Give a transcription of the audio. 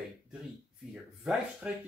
3, 4, 5 streepjes.